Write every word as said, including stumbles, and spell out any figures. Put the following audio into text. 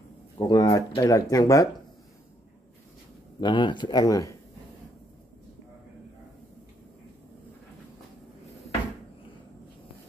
Còn à, đây là ngăn bếp. Đó, thức ăn này.